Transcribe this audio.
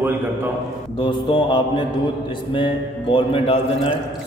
Boil करता हूँ। दोस्तों, आपने दूध इसमें बॉल में डाल देना है।